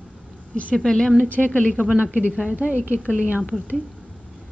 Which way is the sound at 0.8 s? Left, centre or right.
Left.